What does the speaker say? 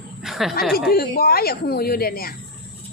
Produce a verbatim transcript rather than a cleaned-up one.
มันสิถือบ่อยากหูอยู่เดี๋ยวเนี้